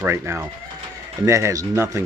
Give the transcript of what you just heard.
Right now, and that has nothing